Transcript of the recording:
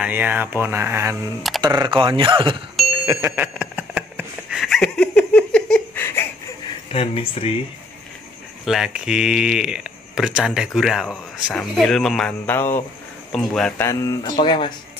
Saya ponakan terkonyol dan istri lagi bercanda gurau sambil memantau pembuatan apa kayak Mas?